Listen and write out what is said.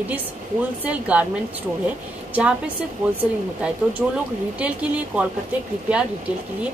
Ladies wholesale garment store है जहाँ पे सिर्फ होलसेलिंग होता है। तो जो लोग रिटेल के लिए कॉल करते हैं कृपया रिटेल के लिए।